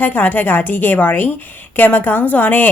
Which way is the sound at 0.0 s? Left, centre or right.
Left.